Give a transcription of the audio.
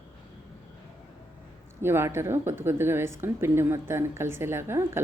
ఈ వాటరు కొద్ది కొద్దిగా వేసుకొని పిండి మొత్తానికి కలిసేలాగా.